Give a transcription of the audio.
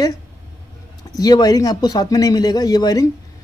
ये वायरिंग आपको साथ में नहीं मिलेगा, ये वायरिंग।